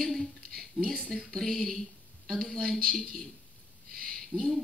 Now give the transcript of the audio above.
Местных прерий одуванчики. Не.